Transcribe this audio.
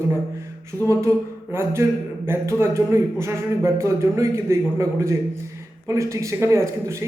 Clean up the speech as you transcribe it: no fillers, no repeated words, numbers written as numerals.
না। শুধুমাত্র রাজ্যের ব্যর্থতার জন্যই, প্রশাসনিক ব্যর্থতার জন্যই কিন্তু এই ঘটনা ঘটেছে। ফলে ঠিক সেখানে আজ কিন্তু সেই।